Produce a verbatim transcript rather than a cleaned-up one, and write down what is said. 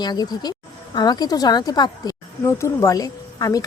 আগে থেকে? আমাকে তো জানাতে পারতে। নতুন বলে, আমি।